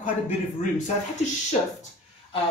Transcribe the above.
Quite a bit of room. So I've had to shift.